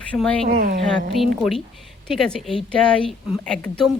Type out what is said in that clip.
সময় ক্লিন করি, ঠিক আছে। এইটাই একদম।